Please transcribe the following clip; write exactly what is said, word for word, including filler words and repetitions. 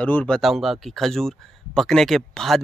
ज़रूर बताऊंगा कि खजूर पकने के बाद।